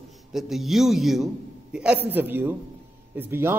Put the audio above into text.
That the you, the essence of you, is beyond.